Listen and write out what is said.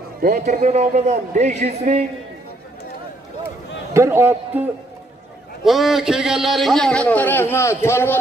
Botirni nomidan 500 ming, bir otni. O kelganlaringga katta rahmat. Polvon.